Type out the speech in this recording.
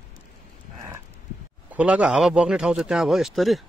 खोलाको हावा बग्ने ठाउँ चाहिँ त्यहाँ भयो यसरी।